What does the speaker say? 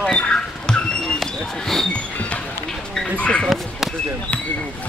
Еще сразу.